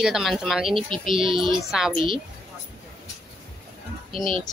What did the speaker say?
Teman-teman, ini bibi sawi. Ini.